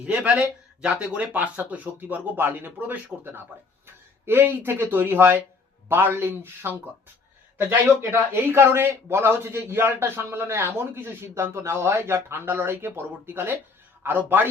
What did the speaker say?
ঘিরে ফেলে, যাতে করে পাশ্চাত্য শক্তিবর্গ বার্লিনে প্রবেশ করতে না পারে। এই থেকে তৈরি হয় বার্লিন সংকট। তা যাই হোক, এটা এই কারণে বলা হচ্ছে যে ইয়াল্টা সম্মেলনে এমন কিছু সিদ্ধান্ত নেওয়া হয় যা ঠান্ডা লড়াইকে পরবর্তীকালে আরো বাড়িয়ে।